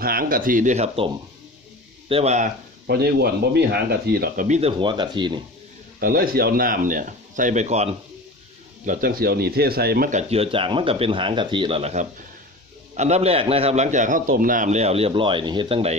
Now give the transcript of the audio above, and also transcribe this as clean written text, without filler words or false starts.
หางกะทิเด้ครับต้ม แต่ว่าพ่อใหญ่อ้วนบ่มีหางกะทิดอก ก็มีแต่หัวกะทินี่ ก็เลยสิเอาน้ำเนี่ยใส่ไปก่อน แล้วจั่งสิเอานี่เทใส่ มันก็เจือจาง มันก็เป็นหางกะทิแล้วล่ะครับ อันดับแรกนะครับ หลังจากเฮาต้มน้ำแล้วเรียบร้อยนี่ เฮ็ดจั่งใด